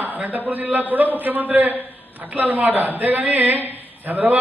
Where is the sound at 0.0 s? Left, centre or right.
Right.